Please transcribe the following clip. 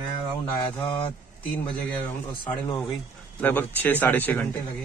मैं अराउंड आया था 3 बजे के अराउंड और 9:30 हो गई, लगभग 6-6.5 घंटे लगे।